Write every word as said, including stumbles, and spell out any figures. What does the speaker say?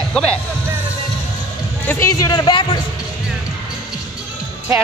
Go back. It's easier than the backwards.